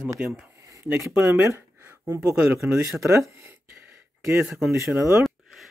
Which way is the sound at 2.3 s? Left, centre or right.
Right.